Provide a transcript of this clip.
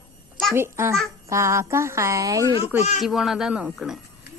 കാക്ക ഹായ് ഒരു കൊറ്റി പോണതാ നോക്കണ്.